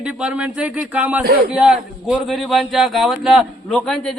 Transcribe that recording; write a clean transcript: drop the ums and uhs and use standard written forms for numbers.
डिपार्टमेंटचं काही काम असलं की या गोरगरिबांच्या गावातल्या लोकांच्या.